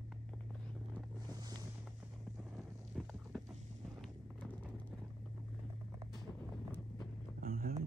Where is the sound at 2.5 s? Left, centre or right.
Centre.